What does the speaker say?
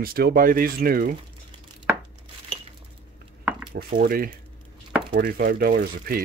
Still buy these new for $40, $45 a piece.